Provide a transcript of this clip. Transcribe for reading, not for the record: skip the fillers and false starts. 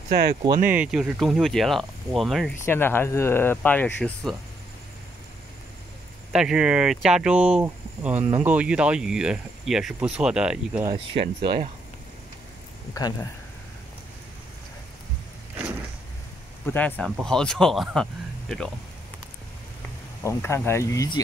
在国内就是中秋节了，我们现在还是8月14，但是加州，能够遇到雨也是不错的一个选择呀。你看看，不带伞不好走啊，这种。我们看看雨景。